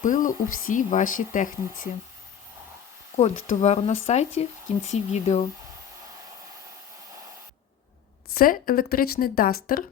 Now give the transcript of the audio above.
Пилу у всій вашій техніці. Код товару на сайті в кінці відео. Це електричний дастер.